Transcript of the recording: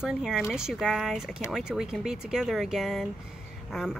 Lynn here. I miss you guys. I can't wait till we can be together again.